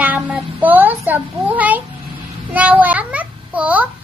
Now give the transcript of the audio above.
Salamat po sa buhay na salamat po.